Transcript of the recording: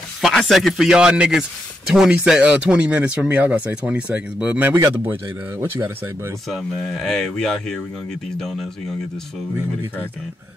5 seconds for y'all niggas. 20 minutes for me. I gotta say 20 seconds. But man, we got the boy J Dub. What you gotta say, buddy? What's up, man? Hey, we out here. We gonna get these donuts. We gonna get this food. We gonna get it cracking.